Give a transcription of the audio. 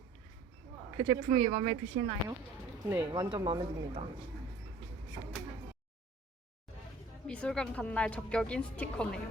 그 제품이 마음에 드시나요? 네, 완전 마음에 듭니다. 미술관 간 날 적격인 스티커네요.